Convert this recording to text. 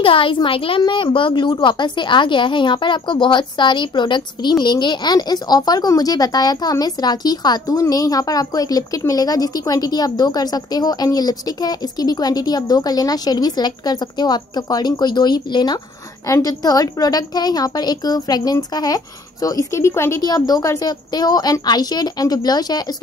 Guys, MyGlamm में बर्ग लूट वापस से आ गया है। यहाँ पर आपको बहुत सारे प्रोडक्ट्स फ्री मिलेंगे एंड इस ऑफर को मुझे बताया था मिस राखी खातून ने। यहाँ पर आपको एक लिप किट मिलेगा जिसकी क्वांटिटी आप 2 कर सकते हो एंड ये लिपस्टिक है, इसकी भी क्वांटिटी आप 2 कर लेना, शेड भी सिलेक्ट कर सकते हो आपके अकॉर्डिंग, कोई 2 ही लेना। एंड जो थर्ड प्रोडक्ट है यहाँ पर एक फ्रेगनेंस का है, सो इसके भी क्वांटिटी आप 2 कर सकते हो and I shade and जो ब्लश है।